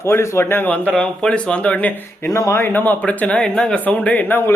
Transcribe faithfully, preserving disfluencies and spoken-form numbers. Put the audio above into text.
Police உடனே அங்க வந்துடுறாங்க. போலீஸ் வந்த உடனே என்னம்மா என்னம்மா பிரச்சனை, என்னங்க சவுண்டு, என்ன உங்களுக்கு?